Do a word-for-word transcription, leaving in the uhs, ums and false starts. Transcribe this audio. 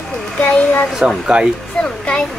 紅雞啦，新鴻雞。新鴻雞。